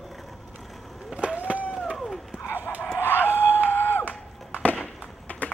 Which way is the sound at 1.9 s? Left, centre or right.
Centre.